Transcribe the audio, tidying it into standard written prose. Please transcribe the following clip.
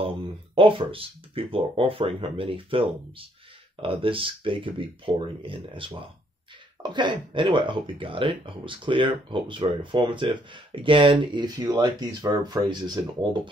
Offers. The people are offering her many films. This they could be pouring in as well. Okay, anyway, I hope you got it. I hope it was clear. I hope it was very informative. Again, if you like these verb phrases and all the